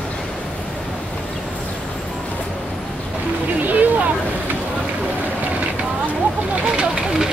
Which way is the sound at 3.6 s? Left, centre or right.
Right.